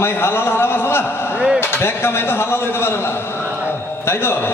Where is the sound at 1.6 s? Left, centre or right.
Left.